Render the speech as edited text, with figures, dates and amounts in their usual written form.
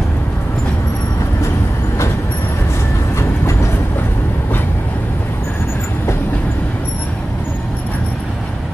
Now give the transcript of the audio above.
(no speech)